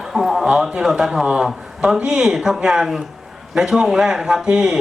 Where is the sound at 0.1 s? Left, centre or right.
Centre.